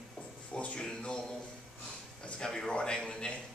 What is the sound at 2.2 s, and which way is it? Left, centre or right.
A man's voice, centre.